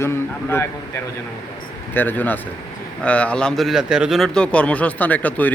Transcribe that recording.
আমরা এখন 13 জনের মতো আছি। 13 জন আছে। আলহামদুলিল্লাহ, 13 জনের তো কর্মসংস্থান একটা তৈরি।